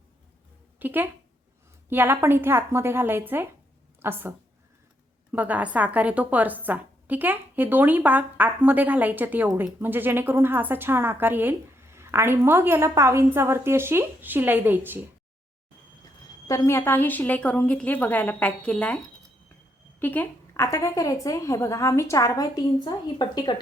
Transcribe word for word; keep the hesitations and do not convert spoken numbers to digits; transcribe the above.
ठीक आहे. याला पण इथे आतमध्ये घालायचं आहे असं. बघा, असा आकार येतो पर्सचा. ठीक आहे. हे दोन्ही भाग आतमध्ये घालायचे ते एवढे, म्हणजे जेणेकरून हा असा छान आकार येईल. आणि मग याला पाव इंचावरती अशी शिलाई द्यायची. तर मी आता ही शिलाई करून घेतली आहे. बघा, याला पॅक केला आहे. ठीक आहे. आता काय करायचं आहे, हे बघा, हा मी चार बाय तीनचा ही पट्टी कट.